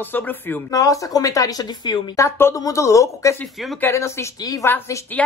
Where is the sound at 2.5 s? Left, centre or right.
Left.